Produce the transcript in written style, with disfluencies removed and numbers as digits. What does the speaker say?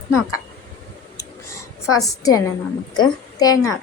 നോക്കാം. ഫസ്റ്റ് തന്നെ നമുക്ക് തേങ്ങ.